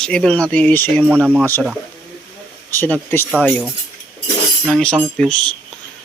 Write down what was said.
Disable natin yung ECU muna, mga sir. Kasi nag-test tayo ng isang fuse.